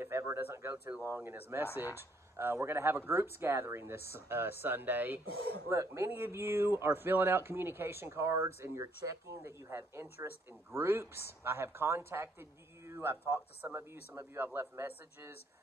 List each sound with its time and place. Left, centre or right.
0.0 s speech: right
5.7 s speech: right
8.8 s speech: right